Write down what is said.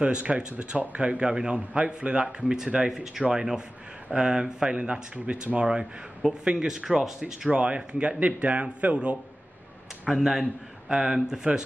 First coat of the top coat going on. Hopefully that can be today if it's dry enough. Failing that, it'll be tomorrow. But fingers crossed it's dry. I can get nibbed down, filled up, and then the first